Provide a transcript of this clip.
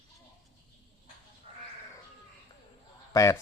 8